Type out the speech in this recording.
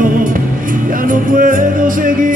Ya no puedo seguir.